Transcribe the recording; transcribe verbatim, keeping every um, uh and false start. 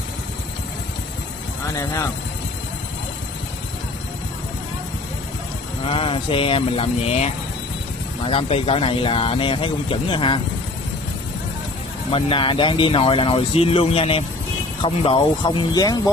Đó, anh em thấy không? À, xe mình làm nhẹ mà công ty cỡ này là anh em thấy cũng chuẩn rồi ha. Mình à, đang đi nồi là nồi zin luôn nha anh em, không độ không dán.